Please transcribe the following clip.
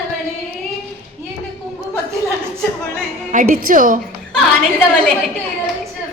എന്നെ കുങ്കുമത്തിൽ അടിച്ചവളെ. അടിച്ചോ? അനന്തവളെ.